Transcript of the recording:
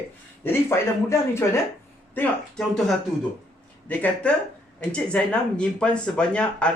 Jadi faedah mudah ni macam mana? Tengok contoh satu tu. Dia kata Encik Zainal menyimpan sebanyak